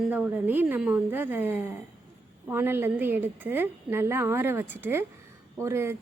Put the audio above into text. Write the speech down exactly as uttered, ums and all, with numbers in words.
வந்த உடனே நம்ம வந்து அதை வாணல்லேருந்து எடுத்து நல்லா ஆற வச்சுட்டு ஒரு.